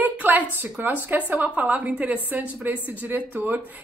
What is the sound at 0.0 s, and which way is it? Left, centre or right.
A woman's voice, right.